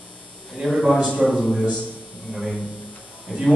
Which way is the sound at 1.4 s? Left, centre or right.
Centre.